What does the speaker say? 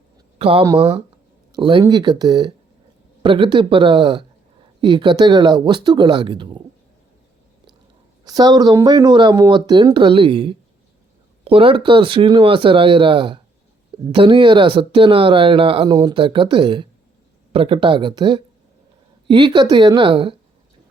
ಕಾಮ, ಲೈಂಗಿಕತೆ ಪ್ರಗತಿಪರ ಈ ಕತೆಗಳ ವಸ್ತುಗಳಾಗಿದ್ದವು. 1938ರಲ್ಲಿ ಕೊರಡ್ಕರ್ ಶ್ರೀನಿವಾಸರಾಯರ ಧನಿಯರ ಸತ್ಯನಾರಾಯಣ ಅನ್ನುವಂಥ ಕತೆ ಪ್ರಕಟ ಆಗತ್ತೆ. ಈ ಕಥೆಯನ್ನು.